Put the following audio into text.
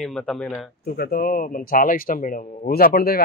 तमेन। तू कतो मन చాలా ఇష్టం మేడం। ऊज आपण तो।